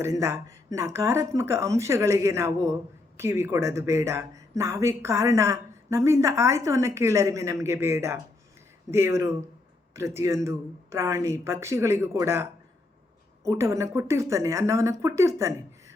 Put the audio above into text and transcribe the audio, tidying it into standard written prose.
ಅದರಿಂದ ನಕಾರಾತ್ಮಕ ಅಂಶಗಳಿಗೆ ನಾವು ಕಿವಿ ಕೊಡೋದು ಬೇಡ. ನಾವೇ ಕಾರಣ, ನಮ್ಮಿಂದ ಆಯಿತು ಅನ್ನೋ ಕೀಳರಿಮೆ ನಮಗೆ ಬೇಡ. ದೇವರು ಪ್ರತಿಯೊಂದು ಪ್ರಾಣಿ ಪಕ್ಷಿಗಳಿಗೂ ಕೂಡ ಊಟವನ್ನು ಕೊಟ್ಟಿರ್ತಾನೆ, ಅನ್ನವನ್ನು ಕೊಟ್ಟಿರ್ತಾನೆ.